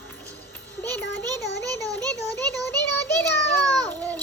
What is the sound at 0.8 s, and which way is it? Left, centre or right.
Speech, centre.